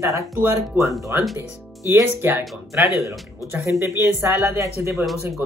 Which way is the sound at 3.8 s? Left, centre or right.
Right.